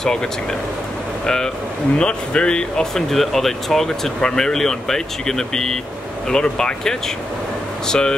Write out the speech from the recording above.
Targeting them. Not very often are they targeted primarily on bait. You're going to be a lot of bycatch. So